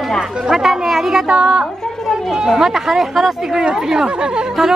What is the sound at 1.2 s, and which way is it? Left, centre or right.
Speech, right.